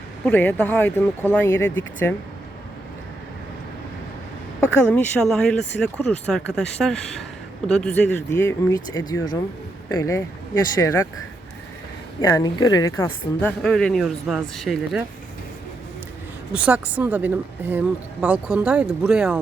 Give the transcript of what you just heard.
Buraya daha aydınlık olan yere diktim. Bakalım inşallah hayırlısıyla kurursa arkadaşlar bu da düzelir diye ümit ediyorum. Böyle yaşayarak, yani görerek aslında öğreniyoruz bazı şeyleri. Bu saksım da benim balkondaydı. Buraya aldım.